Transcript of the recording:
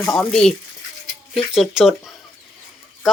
หอมดี พริกสดๆ